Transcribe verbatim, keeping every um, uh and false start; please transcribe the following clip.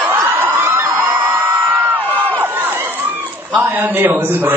Hi, I'm Neil. This is Vanessa.